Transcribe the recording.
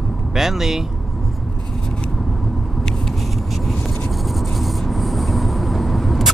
Bentley.